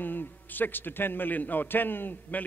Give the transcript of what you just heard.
6 to 10 million, no, 10 million.